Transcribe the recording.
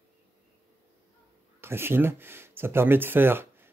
Très fine. Ça permet de faire